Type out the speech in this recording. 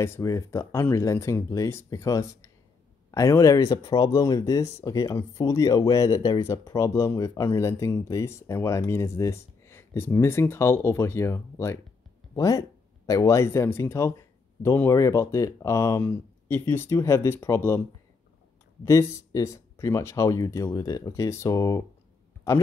With the Unrelenting Blaze, because I know there is a problem with this. Okay, I'm fully aware that there is a problem with Unrelenting Blaze, and what I mean is this missing tile over here. Like, what? Like, why is there a missing tile? Don't worry about it. If you still have this problem, this is pretty much how you deal with it. Okay, so I'm